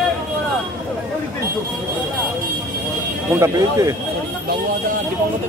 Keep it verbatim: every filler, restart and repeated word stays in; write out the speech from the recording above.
কোনটা পেয়েছে?